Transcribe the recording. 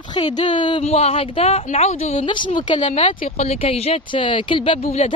Après 2 mois هكذا نعاودوا نفس المكالمات، يقول لك هي جات كلبه بولادها.